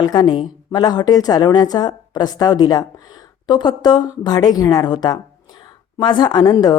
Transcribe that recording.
मालकाने मला हॉटेल चालवण्याचा प्रस्ताव दिला. तो फक्त भाडे घेणार होता. माझा आनंद.